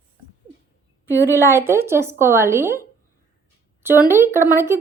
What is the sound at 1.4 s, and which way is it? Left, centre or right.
A woman's voice, centre.